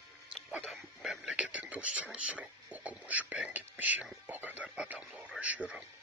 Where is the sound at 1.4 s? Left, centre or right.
Centre.